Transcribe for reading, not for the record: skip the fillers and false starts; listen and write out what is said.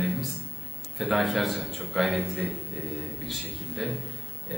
Fedakarca, çok gayretli bir şekilde.